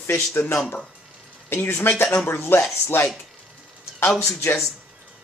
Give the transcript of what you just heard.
Fish the number. And you just make that number less. Like, I would suggest.